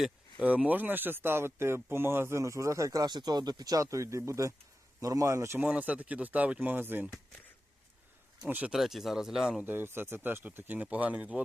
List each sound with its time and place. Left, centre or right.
0.4 s speech: centre; by 3.1 s right
3.1 s speech: right
3.8 s a man's voice: right
5.6 s speech: centre
8.4 s speech: right
8.7 s speech: centre
9.6 s speech: right; by 11.4 s centre